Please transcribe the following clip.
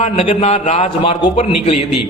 નગરના રાજમાર્ગો પર નીકળી હતી.